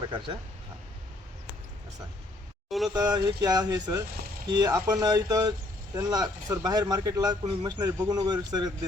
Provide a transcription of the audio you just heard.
प्रकारच्या. हां, असं आहे. सवलत हे की आहे सर की आपण इथं त्यांना सर बाहेर मार्केटला कोणी मशिनरी बघून वगैरे सर देत.